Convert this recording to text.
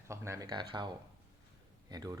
เข้าห้องน้ำไม่กล้าเข้า เนี่ยดู